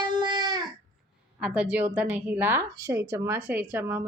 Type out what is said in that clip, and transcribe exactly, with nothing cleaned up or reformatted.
आता जेवताना हिला शैचम्मा शैचम्मा.